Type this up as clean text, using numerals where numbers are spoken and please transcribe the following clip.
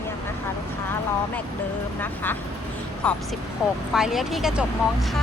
นะคะ ลูกค้าล้อแม็กเดิมนะคะ ขอบ 16 ไฟเลี้ยวที่กระจกมองข้าง